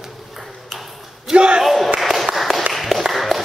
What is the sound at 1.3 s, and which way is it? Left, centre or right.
Battle cry, right.